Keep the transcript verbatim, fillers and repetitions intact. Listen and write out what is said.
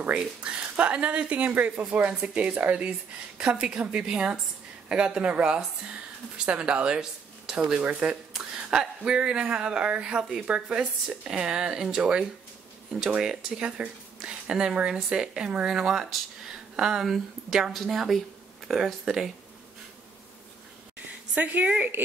Great. But another thing I'm grateful for on sick days are these comfy, comfy pants. I got them at Ross for seven dollars. Totally worth it. Uh, we're gonna have our healthy breakfast and enjoy, enjoy it together. And then we're gonna sit and we're gonna watch um, Downton Abbey for the rest of the day. So here